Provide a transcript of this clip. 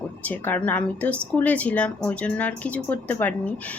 করছে, কারণ আমি তো স্কুলে ছিলাম, ওই জন্য আর কিছু করতে পারিনি।